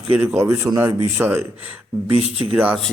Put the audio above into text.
গবেষণার বিষয় বৃশ্চিক রাশি।